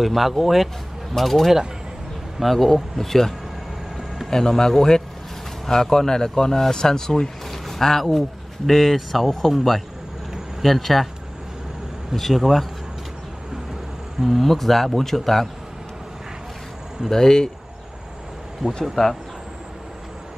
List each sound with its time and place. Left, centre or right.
0.0 s speech: centre; by 7.2 s left
7.5 s a sound: centre
8.6 s speech: centre
12.4 s speech: centre
14.2 s speech: centre
17.1 s speech: centre
18.6 s speech: centre